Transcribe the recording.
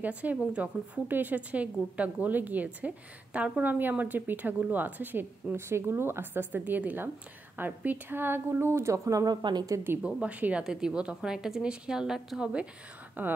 গেছে এবং যখন ফুটে এসেছে, গুড়টা গলে গিয়েছে, তারপর আমি আমার যে পিঠাগুলো আছে সেগুলো আস্তে আস্তে দিয়ে দিলাম। আর পিঠাগুলো যখন আমরা পানিতে দিব বা শিরাতে দিব তখন একটা জিনিস খেয়াল রাখতে হবে,